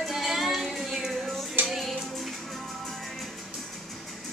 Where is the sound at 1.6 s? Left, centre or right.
Right.